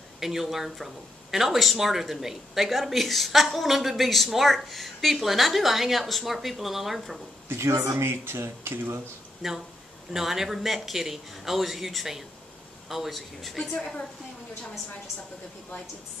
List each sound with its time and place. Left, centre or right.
0.2 s speech: centre
7.4 s speech: right
7.9 s speech: right
9.4 s speech: centre